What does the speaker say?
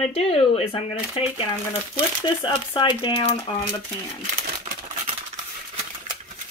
To do is I'm going to take and I'm going to flip this upside down on the pan.